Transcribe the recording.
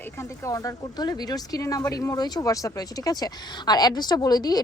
এখান থেকে অর্ডার করতে হলে ভিডিওর স্ক্রিনের নাম্বার ইমো রয়েছে, হোয়াটসঅ্যাপ রয়েছে, ঠিক আছে? আর অ্যাড্রেসটা বলে দিই।